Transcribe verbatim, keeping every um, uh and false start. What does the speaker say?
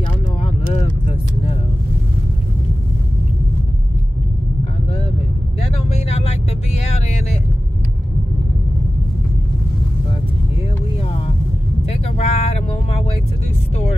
Y'all know I love the snow. I love it. That don't mean I like to be out in it. But here we are. Take a ride. I'm on my way to the store.